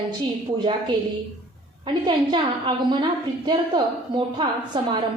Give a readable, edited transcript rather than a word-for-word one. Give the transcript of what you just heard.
त्यांची पूजा केली आणि त्यांच्या आगमनाप्रित्यर्थ मोठा समारंभ.